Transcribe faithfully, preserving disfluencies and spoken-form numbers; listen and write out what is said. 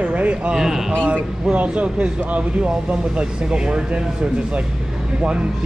Right? Um, Yeah. Uh, we're also, because uh, we do all of them with like single origin, so it's just like one.